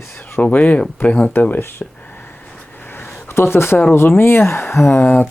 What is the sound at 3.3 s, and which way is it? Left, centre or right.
Speech, left.